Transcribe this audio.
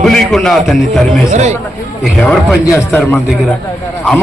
లేకుండా అతన్ని తరిమేశారు. ఇక ఎవరు పనిచేస్తారు మన దగ్గర?